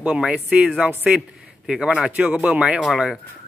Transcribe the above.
Bơm máy Si Xin thì các bạn nào chưa có bơm máy hoặc là